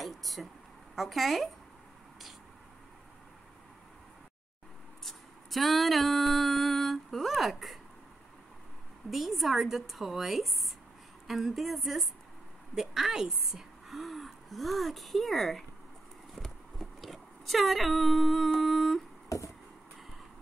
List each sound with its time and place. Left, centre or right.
0.0 s a sound: centre
0.9 s a woman's voice: centre
5.0 s a sound: centre
9.1 s a woman's voice: centre
16.7 s speech: centre
19.2 s chop: left